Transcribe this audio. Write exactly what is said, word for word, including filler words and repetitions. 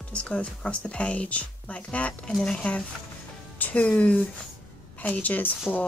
Just goes across the page like that, and then I have two pages for